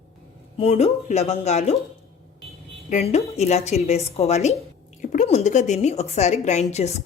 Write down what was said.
3 లవంగాలు, 2 ఇలాచీలు వేసుకోవాలి. ఇప్పుడు ముందుగా దీన్ని ఒకసారి గ్రైండ్ చేసుకో.